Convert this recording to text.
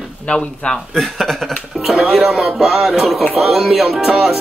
No, we don't. I'm tryna get out my body. Told her come fuck with me, I'm tossed.